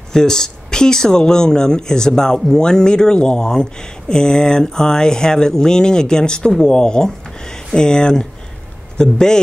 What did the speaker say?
This piece of aluminum is about 1 meter long, and I have it leaning against the wall, and the